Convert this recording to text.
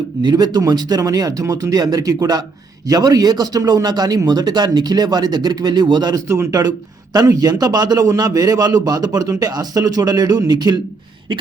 నిలువెత్తు మంచితనమని అర్థమవుతుంది అందరికీ కూడా. ఎవరు ఏ కష్టంలో ఉన్నా కానీ మొదటగా నిఖిలే వారి దగ్గరికి వెళ్ళి ఓదారుస్తూ ఉంటాడు. తను ఎంత బాధలో ఉన్నా వేరే వాళ్ళు బాధపడుతుంటే అస్సలు చూడలేడు నిఖిల్. ఇక.